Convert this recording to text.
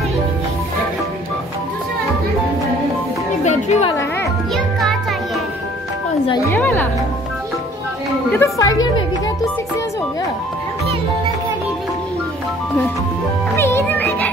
ये बैटरी वाला है। ये कार चाहिए। कौन सा ये वाला? ये तो 5 ईयर बेबी का है, तो 6 इयर्स हो गया। हम खेलना खरीदेंगे।